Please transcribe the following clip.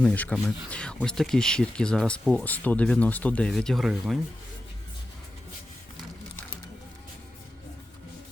Знижками. Ось такі щітки зараз по 199 гривень.